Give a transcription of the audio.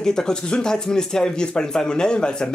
Geht, da kommt das Gesundheitsministerium wie jetzt bei den Salmonellen, weil es ja